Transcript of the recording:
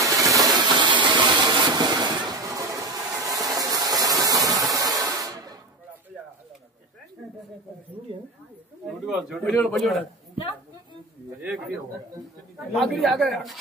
आगे, आगे।